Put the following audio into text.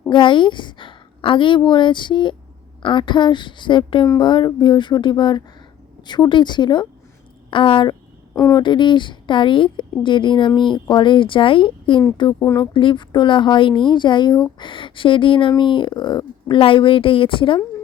Guys, আগেই বলেছি 28 September বৃহস্পতিবার ছুটি ছিল, আর 29 তারিখ যেদিন আমি কলেজ যাই, কিন্তু কোনো ক্লিপ তোলা হয়নি। যাই হোক, সেদিন আমি লাইব্রেরিতে গেছিলাম।